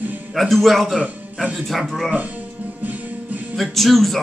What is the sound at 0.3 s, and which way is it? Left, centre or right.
Speech, centre.